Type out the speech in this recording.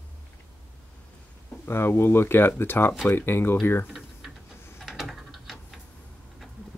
We'll look at the top plate angle here.